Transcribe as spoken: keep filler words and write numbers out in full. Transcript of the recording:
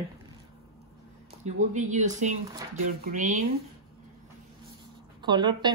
You will be using your green color pencil.